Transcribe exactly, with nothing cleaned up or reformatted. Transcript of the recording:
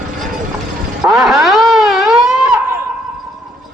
ఆహా!